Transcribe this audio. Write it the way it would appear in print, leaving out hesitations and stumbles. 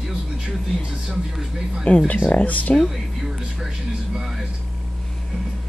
Interesting. Viewer discretion is advised.